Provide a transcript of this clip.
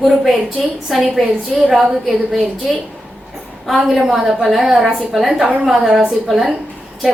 குரு பயிற்சி, சனி பயிற்சி, ராகு கேது பயிற்சி, ஆங்கில மாத பலன் ராசி பலன், தமிழ் மாத ராசி பலன்,